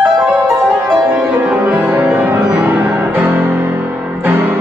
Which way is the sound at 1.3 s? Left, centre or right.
Centre.